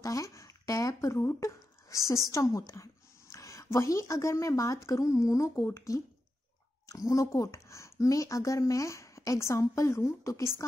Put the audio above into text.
है? Tap root system होता है। वहीं अगर मैं बात करूं मोनोकोट की, मोनोकोट में अगर मैं एग्जाम्पल लूं तो किसका?